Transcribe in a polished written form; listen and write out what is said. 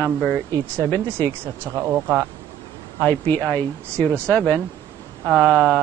Number 876 at saka OCA IPI 07.